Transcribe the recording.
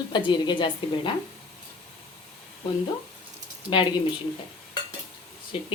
ಸ್ವಲ್ಪ ಜೀರಿಗೆ, ಜಾಸ್ತಿ ಬೇಡ. ಒಂದು ಬ್ಯಾಡಗಿ ಮೆಣಸಿನ್ಕಾಯಿ ಚಟ್ನಿ.